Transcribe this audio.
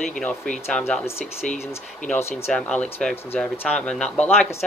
League, you know, 3 times out of the 6 seasons, you know, since Alex Ferguson's retirement and that. But like I said,